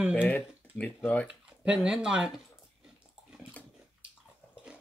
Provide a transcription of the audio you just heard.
เผ็ดนิดหน่อย เผ็ดนิดหน่อย